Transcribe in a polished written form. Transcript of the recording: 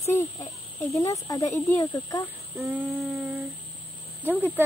Si, Agnes ada idea ke kah? Jom kita.